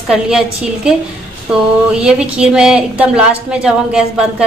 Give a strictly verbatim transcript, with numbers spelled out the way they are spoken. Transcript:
कर लिया छील के। तो ये भी खीर में एकदम लास्ट में जब हम गैस बंद कर।